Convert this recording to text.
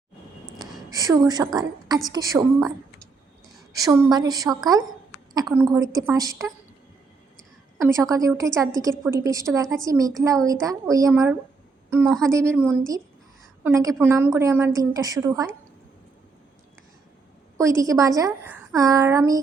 শুভ সকাল। আজকে সোমবার, সোমবারের সকাল, এখন ঘড়িতে 5টা। আমি সকালে উঠে চারদিকের পরিবেশটা দেখাচ্ছি, মেঘলা ওয়েদার। ওই আমার মহাদেবের মন্দির, ওনাকে প্রণাম করে আমার দিনটা শুরু হয়। ওইদিকে বাজার, আর আমি।